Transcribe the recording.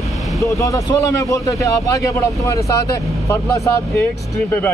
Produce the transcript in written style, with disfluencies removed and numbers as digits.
2016 में बोलते थे आप आगे बढ़ो, हम तुम्हारे साथ हैं। फरतुल्ला साहब एक स्ट्रीम पे बैठे।